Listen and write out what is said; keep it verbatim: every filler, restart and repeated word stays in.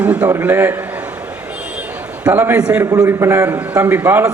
அவர்களே, தலைமை செயற்குழு உறுப்பினர் தம்பி பால.